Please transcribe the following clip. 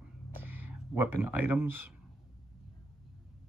Weapon items.